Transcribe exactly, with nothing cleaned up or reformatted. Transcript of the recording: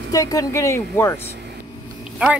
They couldn't get any worse. All right.